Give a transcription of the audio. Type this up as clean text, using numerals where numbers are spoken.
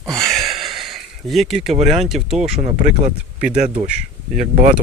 Є кілька варіантів того, що, наприклад, піде дощ. Як багато